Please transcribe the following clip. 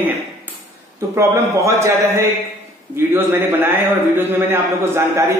हैं। तो प्रॉब्लम बहुत ज्यादा है। वीडियोस मैंने बनाए और वीडियोस में मैंने आप लोगों को जानकारी।